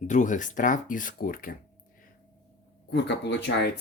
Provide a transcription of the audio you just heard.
Других страв із курки. Курка виходить.